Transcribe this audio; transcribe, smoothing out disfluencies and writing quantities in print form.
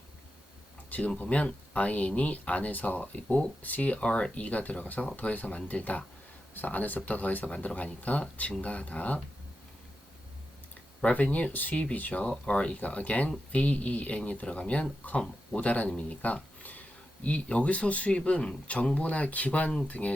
지금 보면 in이 안에서이고 cre가 들어가서 더해서 만들다. 그래서 안에서부터 더해서 만들어 가니까 증가하다. revenue 수입이죠. re가 again ven이 들어가면 come 오다라는 의미니까 이 여기서 수입은 정부나 기관 등의.